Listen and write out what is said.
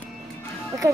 Okay.